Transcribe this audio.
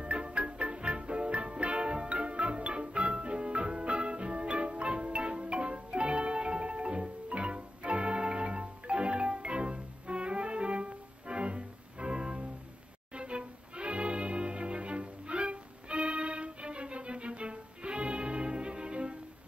(no speech)